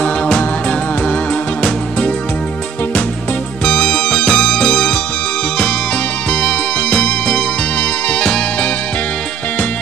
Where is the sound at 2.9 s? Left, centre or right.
Left.